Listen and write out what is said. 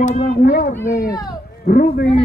Cuadrangular de Rudy.